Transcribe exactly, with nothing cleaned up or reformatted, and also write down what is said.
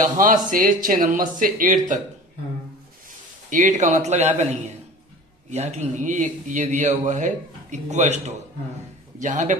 यहाँ से छह नंबर से एट तक, हाँ। एट का मतलब यहाँ पे नहीं है, यहाँ के नहीं है, ये, ये दिया हुआ है इक्वल टू, हाँ। जहाँ पे।